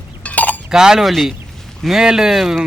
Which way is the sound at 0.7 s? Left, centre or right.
Centre.